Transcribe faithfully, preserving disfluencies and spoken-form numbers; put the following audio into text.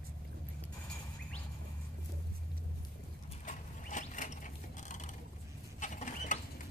(no speech)